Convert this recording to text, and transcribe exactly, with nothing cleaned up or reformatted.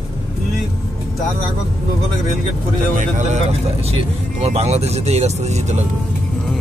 তার আগত নগলে রেলগেট করে যাবো। মেঘালয়ের রাস্তা এসে তোমার বাংলাদেশ যেতে এই রাস্তা দিয়ে যেতে লাগবে।